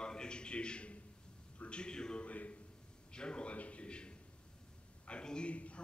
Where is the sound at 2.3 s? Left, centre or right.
Left.